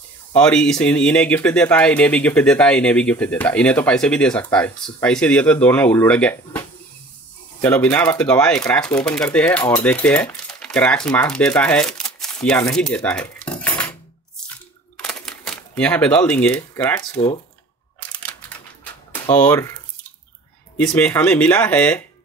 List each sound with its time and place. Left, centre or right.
0.3 s speech: centre
7.6 s speech: centre
12.4 s cutlery: centre
15.0 s camera: centre
19.1 s speech: centre
20.7 s speech: centre